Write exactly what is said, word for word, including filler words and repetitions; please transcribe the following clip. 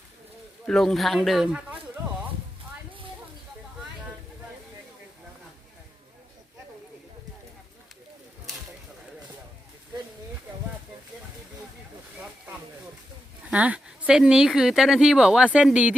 ลงทางเดิม ฮะ เส้นนี้คือเจ้าหน้าที่บอกว่าเส้นดี